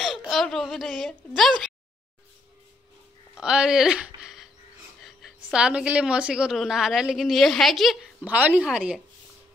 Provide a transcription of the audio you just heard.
और रो भी रही है। और सानू के लिए मौसी को रोना आ रहा है, लेकिन ये है कि भाव नहीं खा रही है।